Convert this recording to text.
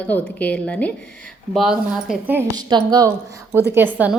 ఉతికేయాలని బాగా నాకైతే ఇష్టంగా ఉతికేస్తాను.